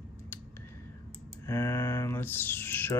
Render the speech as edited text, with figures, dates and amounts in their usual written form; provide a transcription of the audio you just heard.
And let's show